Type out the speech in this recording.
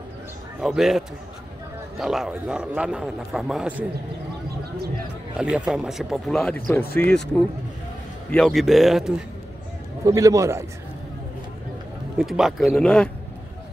Alberto, tá lá, ó, lá na farmácia. Ali a farmácia popular de Francisco e Alguiberto. Família Moraes. Muito bacana, não é?